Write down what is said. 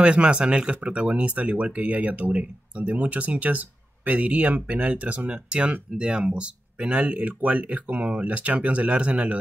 Una vez más, Anelka es protagonista al igual que Yaya Touré, donde muchos hinchas pedirían penal tras una acción de ambos. Penal el cual es como las Champions del Arsenal o